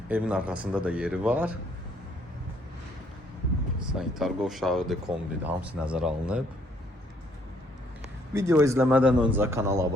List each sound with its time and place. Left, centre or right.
0.1 s speech: centre
3.9 s speech: centre
8.3 s a man's voice: centre